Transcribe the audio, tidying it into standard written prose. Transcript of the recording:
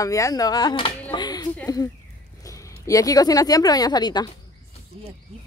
Cambiando, ah. Y aquí cocina siempre, doña Sarita. Sí, aquí.